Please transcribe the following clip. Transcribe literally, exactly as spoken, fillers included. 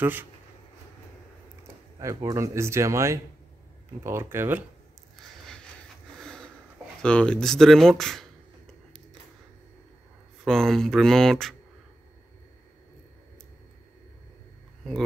I put on H D M I and power cable. So this is the remote. From remote go.